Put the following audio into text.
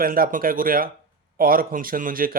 पहिल्यांदा आपण काय करूया, ऑर फंक्शन म्हणजे काय?